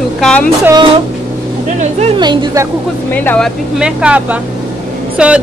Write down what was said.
To come. So I don't know, hizo mahindi za kuku zimeenda wapi? Meka hapa. So.